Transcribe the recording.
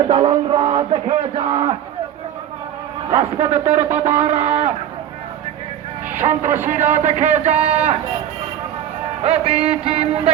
দালালরা দেখে যা, রাজপথে তোর বাবারা, সন্ত্রাসীরা দেখে যা, বি টিম।